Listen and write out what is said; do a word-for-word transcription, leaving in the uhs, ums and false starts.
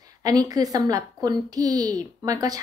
อันนี้คือสำหรับคนที่มันก็